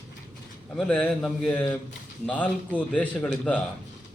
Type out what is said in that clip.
ಆಮೇಲೆ ನಮಗೆ ನಾಲ್ಕು ದೇಶಗಳಿಂದ.